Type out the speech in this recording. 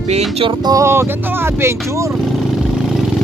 Adventure to. Ganito mga adventure.